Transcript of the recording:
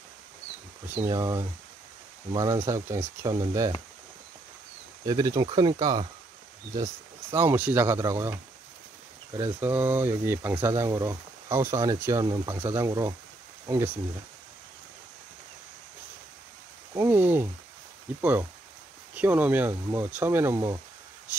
보시면 요만한 사육장에서 키웠는데 얘들이 좀 크니까 이제 싸움을 시작하더라고요. 그래서 여기 방사장으로, 하우스 안에 지어놓은 방사장으로 옮겼습니다. 꽁이 이뻐요. 키워놓으면 뭐 처음에는 뭐